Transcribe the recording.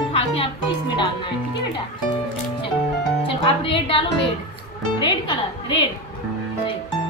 उठा के आपको इसमें डालना है, ठीक है बेटा। चलो चलो आप रेड डालो, red, red colour, red red.